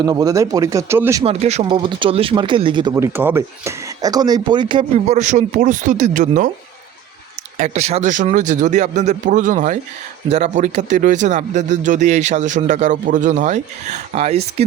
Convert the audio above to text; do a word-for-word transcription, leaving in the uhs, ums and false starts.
জন্য বলে দেয়, পরীক্ষা চল্লিশ মার্কের, সম্ভবত চল্লিশ মার্কের লিখিত পরীক্ষা হবে। এখন এই পরীক্ষা প্রিপারেশন প্রস্তুতির জন্য একটা সাজেশন রয়েছে, যদি আপনাদের প্রয়োজন হয়, যারা পরীক্ষার্থী রয়েছেন, আপনাদের যদি এই সাজেশনটা কারো প্রয়োজন হয়, স্ক্রিন।